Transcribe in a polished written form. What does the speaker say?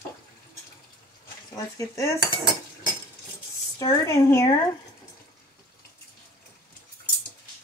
So let's get this stirred in here.